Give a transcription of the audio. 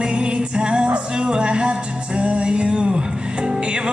Many times do I have to tell you? Even